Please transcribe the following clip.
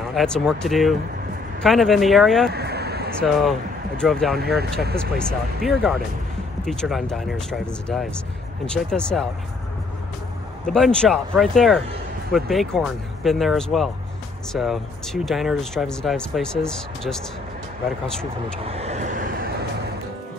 I had some work to do kind of in the area, so I drove down here to check this place out. Beer Garden, featured on Diners, Drive-Ins, and Dives. And check this out. The Bun Shop right there with Bacorn. Been there as well. So two Diners, Drive-Ins, and Dives places just right across the street from each other.